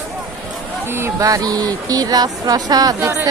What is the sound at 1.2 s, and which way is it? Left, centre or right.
Speech, right.